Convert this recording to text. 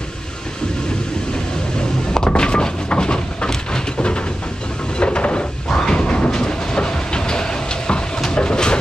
(no speech)